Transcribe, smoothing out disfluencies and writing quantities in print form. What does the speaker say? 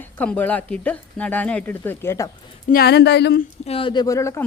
കമ്പുകളാക്കിയിട്ട് നടാനായിട്ട് എടുത്ത് വെക്കുക കേട്ടോ. ഞാനെന്തായാലും ഇതേപോലെയുള്ള.